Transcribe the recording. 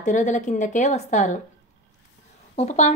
అతిరథుల కిందకే వస్తారు.